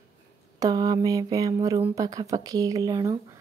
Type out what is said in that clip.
ତ ଆମେ ଏବେ ଆମ ରୁମ୍ ପାଖାପାଖି ହେଇଗଲାଣୁ।